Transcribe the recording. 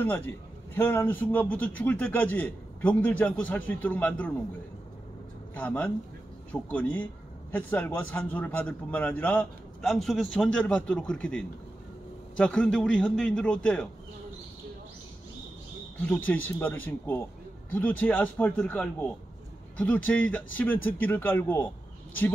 마찬가지. 태어나는 순간부터 죽을 때까지 병들지 않고 살 수 있도록 만들어 놓은 거예요. 다만 조건이 햇살과 산소를 받을 뿐만 아니라 땅속에서 전자를 받도록 그렇게 돼 있는 거예요. 자, 그런데 우리 현대인들은 어때요? 부도체의 신발을 신고, 부도체의 아스팔트를 깔고, 부도체의 시멘트길을 깔고, 집